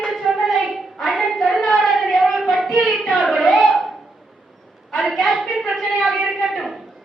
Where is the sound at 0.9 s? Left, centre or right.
Centre.